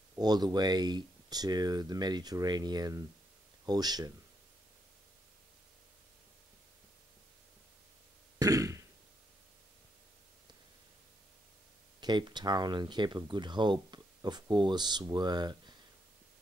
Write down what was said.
All the way to the Mediterranean Ocean. Cape Town and Cape of Good Hope, of course, were